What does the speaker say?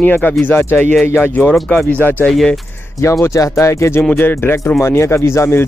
का वीज़ा चाहिए या यूरोप का वीज़ा चाहिए, या वो चाहता है कि जो मुझे डायरेक्ट रोमानिया का वीज़ा मिल।